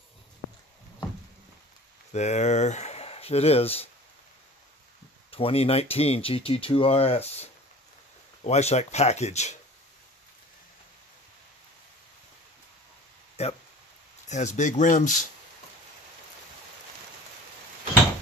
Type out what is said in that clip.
There it is. 2019 GT2 RS Weissach package. Yep, has big rims.